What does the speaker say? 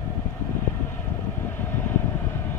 (no speech)